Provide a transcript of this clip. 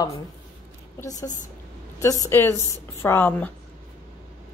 What is this? This is from